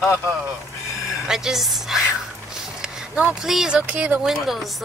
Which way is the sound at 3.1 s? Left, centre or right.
Right.